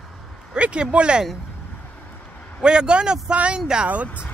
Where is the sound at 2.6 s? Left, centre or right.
Right.